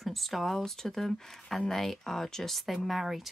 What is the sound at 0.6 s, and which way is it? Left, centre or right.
Speech, centre.